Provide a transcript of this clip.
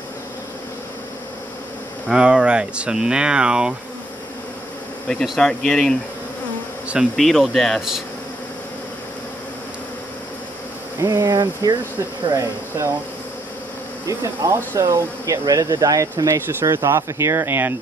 All right, so now we can start getting some beetle deaths. And here's the tray. So you can also get rid of the diatomaceous earth off of here and